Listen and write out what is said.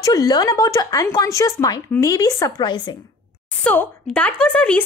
You learn about your unconscious mind may be surprising. So that was a